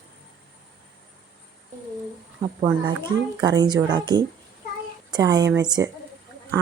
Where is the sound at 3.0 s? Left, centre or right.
Centre.